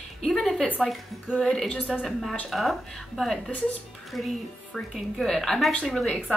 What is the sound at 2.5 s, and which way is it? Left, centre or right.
A woman's voice, centre.